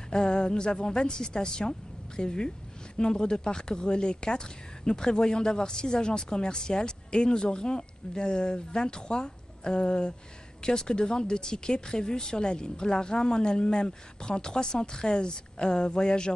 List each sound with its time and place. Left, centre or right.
0.1 s speech: left